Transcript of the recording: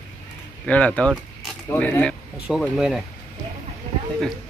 Rất là tốt. Số 70 này.